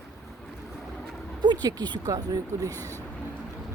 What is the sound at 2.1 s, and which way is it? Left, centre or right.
Speech, right.